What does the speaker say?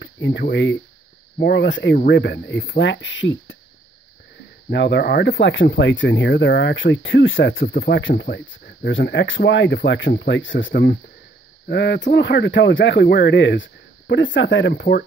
Into a more or less a ribbon, a flat sheet. Now there are deflection plates in here. There are actually two sets of deflection plates. There's an XY deflection plate system. It's a little hard to tell exactly where it is, but it's not that important.